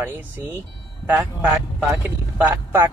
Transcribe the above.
See? Back, back, backity, back, back.